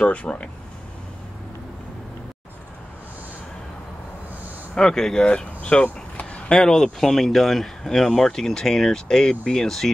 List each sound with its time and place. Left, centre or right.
0.0 s speech: left
4.7 s speech: centre